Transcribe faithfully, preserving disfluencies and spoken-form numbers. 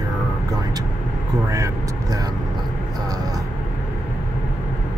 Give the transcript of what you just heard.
You're going to grant them uh,